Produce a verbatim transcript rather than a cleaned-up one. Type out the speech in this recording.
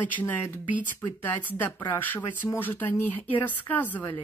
Начинают бить, пытать, допрашивать. Может, они и рассказывали.